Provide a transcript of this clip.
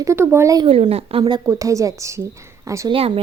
তো বলাই হলো না আমরা কোথায় যাচ্ছি। আসলে আমরা।